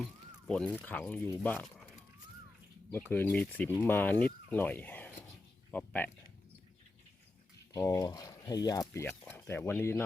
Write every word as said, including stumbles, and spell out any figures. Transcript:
ฝนขังอยู่บ้าง เมื่อคืนมีสิมมานิดหน่อย พอแปะ พอให้หญ้าเปียก แต่วันนี้